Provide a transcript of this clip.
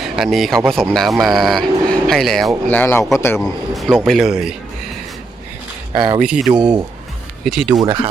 อันนี้เขาผสมน้ำมาให้แล้ว แล้วเราก็เติมลงไปเลย วิธีดู นะครับ